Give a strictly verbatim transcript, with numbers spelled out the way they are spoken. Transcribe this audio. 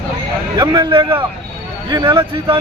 ఎమ్మెల్యేగా ఈ నెల జీతాన్ని.